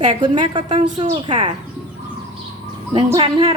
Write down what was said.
แต่คุณแม่ก็ต้องสู้ค่ะ 1,500